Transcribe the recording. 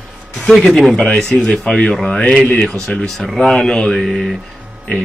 ¿Ustedes qué tienen para decir de Fabio Radaelli, de José Luis Serrano, de